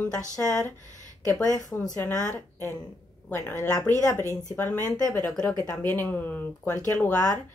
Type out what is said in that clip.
Un taller que puede funcionar en, bueno, en Laprida principalmente, pero creo que también en cualquier lugar.